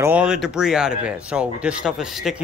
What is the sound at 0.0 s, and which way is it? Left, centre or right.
Speech, centre.